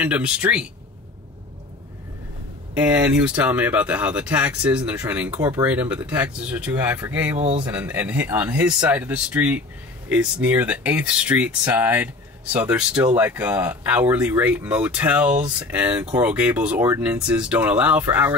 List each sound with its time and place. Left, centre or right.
0.0 s speech: centre
2.7 s speech: centre
7.3 s speech: right
7.6 s speech: centre